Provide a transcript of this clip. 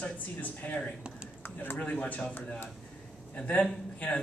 Start to see this pairing, you got to really watch out for that. And then, you know,